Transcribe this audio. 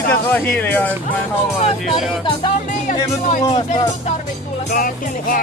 Se on hiljaa, jos mä en halua hiljaa. Tää on meidän tilaisuus, ei sun tarvitse tulla tänne.